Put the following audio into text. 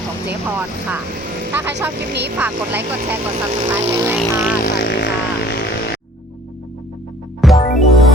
ของเจ๊พรค่ะ ถ้าใครชอบคลิปนี้ฝากกดไลค์ กดแชร์ กด subscribe ให้ด้วยค่ะ สวัสดีค่ะ